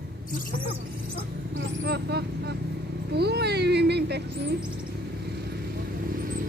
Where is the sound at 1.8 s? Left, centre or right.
Right.